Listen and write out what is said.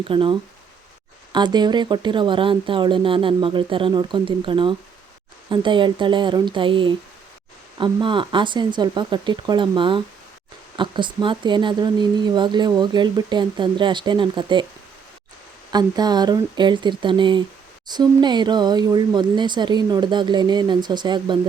ಕಣೋ. ಆ ದೇವರೇ ಕೊಟ್ಟಿರೋ ವರ ಅಂತ ಅವಳನ್ನು ನನ್ನ ಮಗಳ ಥರ ನೋಡ್ಕೊತೀನಿ ಕಣೋ ಅಂತ ಹೇಳ್ತಾಳೆ ಅರುಣ್ ತಾಯಿ. ಅಮ್ಮ, ಆಸೆನ ಸ್ವಲ್ಪ ಕಟ್ಟಿಟ್ಕೊಳ್ಳಮ್ಮ. ಅಕಸ್ಮಾತ್ ಏನಾದರೂ ನೀನು ಇವಾಗಲೇ ಹೋಗಿ ಹೇಳ್ಬಿಟ್ಟೆ ಅಂತಂದರೆ ಅಷ್ಟೇ ನನ್ನ ಕತೆ ಅಂತ ಅರುಣ್ ಹೇಳ್ತಿರ್ತಾನೆ. ಸುಮ್ಮನೆ ಇರೋ, ಇವಳು ಮೊದಲನೇ ಸರಿ ನೋಡಿದಾಗ್ಲೇ ನನ್ನ ಸೊಸೆಯಾಗಿ ಬಂದರೆ.